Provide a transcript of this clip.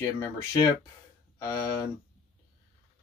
Gym membership.